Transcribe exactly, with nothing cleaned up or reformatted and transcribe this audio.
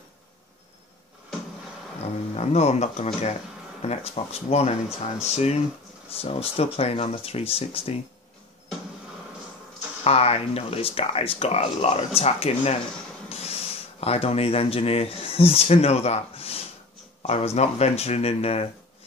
I mean, I know I'm not gonna get an Xbox One anytime soon, so still playing on the three sixty. I know this guy's got a lot of attack in there. I don't need engineer to know that. I was not venturing in there.